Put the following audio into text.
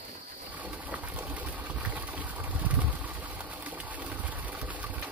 (no speech)